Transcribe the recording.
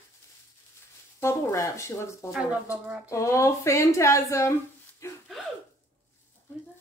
Bubble wrap. She loves bubble wrap. I love bubble wrap too. Oh, Phantasm. What is that?